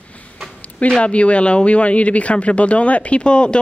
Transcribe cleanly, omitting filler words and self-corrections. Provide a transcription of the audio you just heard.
We love you, Willow. We want you to be comfortable. Don't let